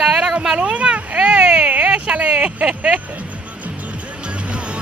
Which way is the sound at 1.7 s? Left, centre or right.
Right.